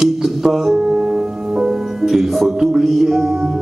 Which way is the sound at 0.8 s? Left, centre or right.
Centre.